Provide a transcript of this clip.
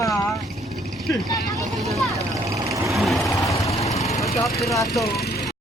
Pagkapiraso.